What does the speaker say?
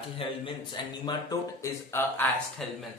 Helminths and nematode is a aschelminth.